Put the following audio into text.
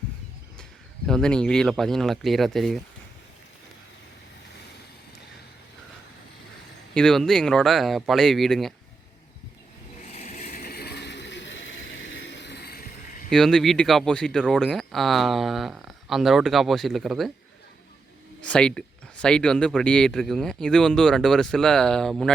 இது வந்து நீங்கள் வீடியோவில் பார்த்தீங்கன்னா நல்லா கிளியராக தெரியுது. இது வந்து எங்களோட பழைய வீடுங்க. இது வந்து வீட்டுக்கு ஆப்போசிட் ரோடுங்க. அந்த ரோட்டுக்கு ஆப்போசிட்டில் இருக்கிறது சைட்டு. சைட்டு வந்து இப்போ ரெடி ஆகிட்டு இருக்குங்க. இது வந்து ஒரு 2 வருஷத்தில் முன்னாடி.